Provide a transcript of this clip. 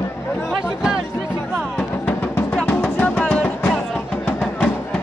Moi, je suis pas. Je perds mon job le 15.